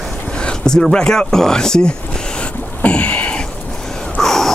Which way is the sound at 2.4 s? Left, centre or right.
Left.